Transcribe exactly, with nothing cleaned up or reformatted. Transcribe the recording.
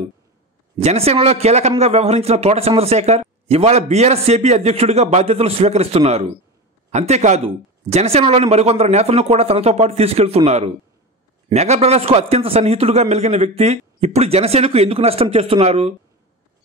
జనసేనలో కీలకంగా వ్యవహరించిన తోట చంద్రశేఖర్ ఇవాళ బీఆర్ఎస్ ఏపీ అధ్యక్షుడిగా బాధ్యతలు స్వీకరిస్తున్నారు. అంతేకాదు, జనసేనలోని మరికొందరు నేతలను కూడా తనతో పాటు తీసుకెళ్తున్నారు. మెగా బ్రదర్స్ కు అత్యంత సన్నిహితుడుగా మెలిగిన వ్యక్తి ఇప్పుడు జనసేనకు ఎందుకు నష్టం చేస్తున్నారు?